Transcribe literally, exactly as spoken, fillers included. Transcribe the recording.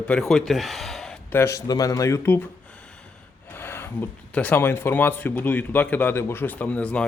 Переходьте теж до мене на YouTube. Бо те саме інформацію буду і туди кидати, бо щось там не знаю.